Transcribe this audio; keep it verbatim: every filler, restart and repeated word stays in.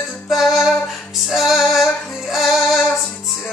The bad, exactly as you do.